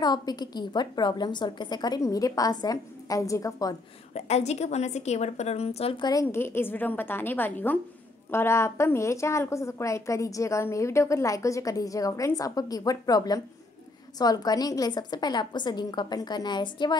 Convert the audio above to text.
Topic है keyboard problem solve कैसे करें। मेरे पास है LG का फ़ोन और LG के फ़ोन से keyboard problem solve करेंगे, इस वीडियो में बताने वाली हूँ। और आप मेरे चैनल को सब्सक्राइब कर लीजिएगा और मेरे वीडियो को लाइक कर दीजिएगा। फ्रेंड्स, आपको keyboard problem solve करने के लिए सबसे पहले आपको सेटिंग को ओपन करना है। इसके बाद।